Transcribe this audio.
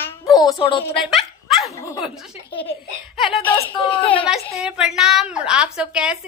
भोसड़ो तो नहीं। हेलो दोस्तों, नमस्ते, प्रणाम। आप सब कैसे?